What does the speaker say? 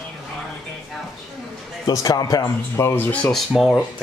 Those compound bows are so small.